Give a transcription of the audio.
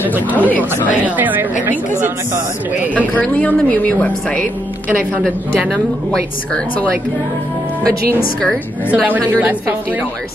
It's like 2400. I think because it's suede. I'm currently on the Miu Miu website and I found a denim white skirt. So like a jean skirt, So that would be less $950.